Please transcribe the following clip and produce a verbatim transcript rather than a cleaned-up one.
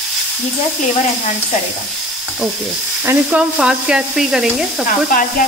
ये क्या है, फ्लेवर एनहांस करेगा। ओके, एंड इसको हम फास्ट गैस पे ही करेंगे सब कुछ। हाँ, फास्ट गैस।